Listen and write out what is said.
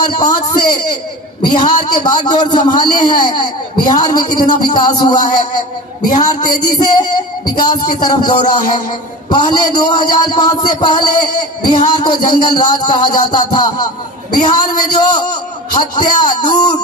2005 से बिहार के बागडोर संभाले हैं, बिहार में कितना विकास हुआ है। बिहार तेजी से विकास की तरफ दौड़ा है। पहले 2005 से पहले बिहार को जंगल राज कहा जाता था। बिहार में जो हत्या, लूट।